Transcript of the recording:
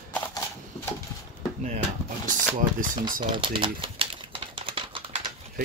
Now I'll just slide this inside the heat.